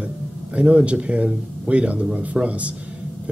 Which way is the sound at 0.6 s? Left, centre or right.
Right.